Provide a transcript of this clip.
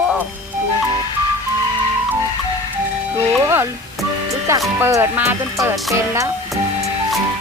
ดู รู้จักเปิดมาจนเปิดเป็นแล้ว